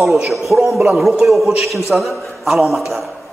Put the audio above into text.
Oluvchi, Qur'on bilan ruqya o'quvchi kimsani alomatlari.